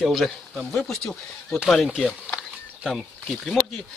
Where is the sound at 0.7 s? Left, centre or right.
Centre.